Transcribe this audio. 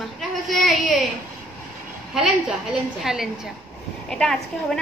এটা হচ্ছে ইয়ে হেলেঞ্চা, হেলেঞ্চা, হেলেঞ্চা। এটা আজকে হবে না।